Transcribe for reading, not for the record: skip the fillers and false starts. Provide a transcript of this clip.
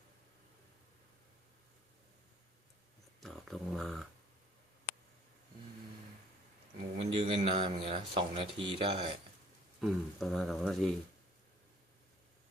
ตอบลงมา หมูมันยืนกันนานเหมือนกันนะ2 นาทีได้ อืม ประมาณ2 นาที